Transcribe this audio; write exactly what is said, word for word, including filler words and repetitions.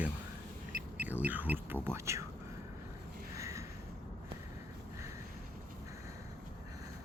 Я лиш гурт побачив.